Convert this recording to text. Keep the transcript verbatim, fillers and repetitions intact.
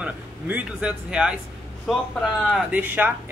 mil e duzentos reais só pra deixar.